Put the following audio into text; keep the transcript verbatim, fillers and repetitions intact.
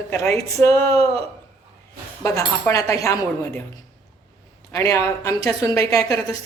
करायचं. बघा, आपण आता ह्या मोडमध्ये आहोत आणि आ- आमच्या सुनबाई काय करत असते?